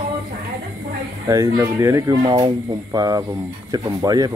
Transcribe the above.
ហើយនៅវេលានេះគឺម៉ោង7 7:08។